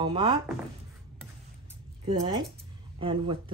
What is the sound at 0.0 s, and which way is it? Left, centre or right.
Speech, centre.